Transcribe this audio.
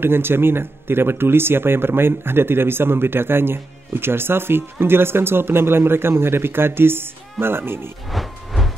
Dengan jaminan, tidak peduli siapa yang bermain, Anda tidak bisa membedakannya, ujar Xavi menjelaskan soal penampilan mereka menghadapi Cadiz malam ini.